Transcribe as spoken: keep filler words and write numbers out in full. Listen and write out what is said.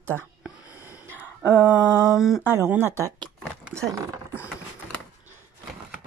Euh, alors, on attaque. Ça y est.